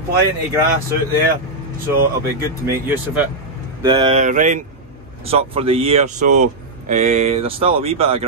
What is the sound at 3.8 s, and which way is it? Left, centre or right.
Speech, centre.